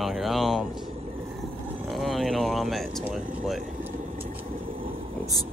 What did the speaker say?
Here. I don't even know where I'm at, twin, but I'm